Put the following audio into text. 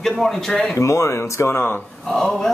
Good morning, Trey. Good morning. What's going on? Oh, well.